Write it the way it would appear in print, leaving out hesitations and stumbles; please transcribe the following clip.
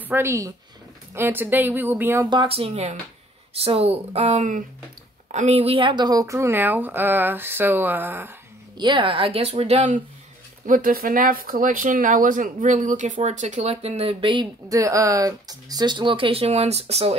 Freddy, and today we will be unboxing him. So, I mean, we have the whole crew now, yeah, I guess we're done with the FNAF collection. I wasn't really looking forward to collecting the sister location ones, so.